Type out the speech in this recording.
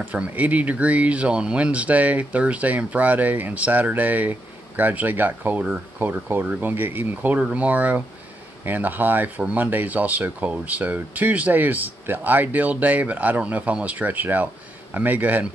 From 80 degrees on Wednesday, Thursday, and Friday, and Saturday gradually got colder, colder, colder. We're going to get even colder tomorrow, and the high for Monday is also cold. So Tuesday is the ideal day, but I don't know if I'm going to stretch it out. I may go ahead and